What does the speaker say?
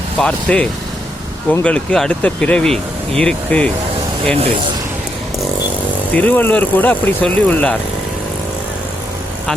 பார்த்து உங்களுக்கு அடுத்த பிறவி இருக்கு என்று. திருவள்ளுவர் கூட அப்படி சொல்லியுள்ளார்.